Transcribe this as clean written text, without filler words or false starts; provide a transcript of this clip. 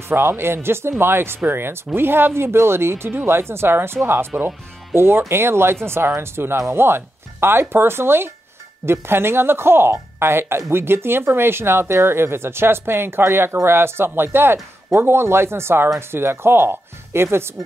From, and just in my experience, we have the ability to do lights and sirens to a hospital and lights and sirens to a 911. I personally, depending on the call, we get the information out there. If it's a chest pain, cardiac arrest, something like that, we're going lights and sirens to that call. If it's